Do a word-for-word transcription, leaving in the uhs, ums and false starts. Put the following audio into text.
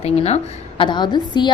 பார்த்தீங்கன்னா அதாவது.